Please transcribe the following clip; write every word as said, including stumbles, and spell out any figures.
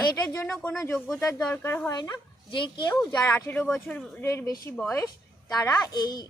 এটার জন্য কোনো যোগ্যতার দরকার হয় না, যে কেউ যার আঠেরো বছরের বেশি বয়স তারা এই।